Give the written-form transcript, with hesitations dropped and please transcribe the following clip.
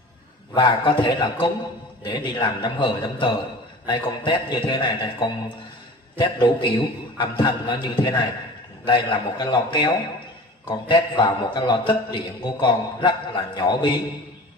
Và có thể là cúng để đi làm đám hờ đám tờ. Đây con test như thế này, đây con test đủ kiểu, âm thanh nó như thế này. Đây là một cái lo kéo, con test vào một cái lo tích điện của con rất là nhỏ bí.